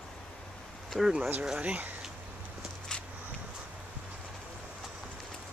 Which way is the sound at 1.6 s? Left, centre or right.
Right.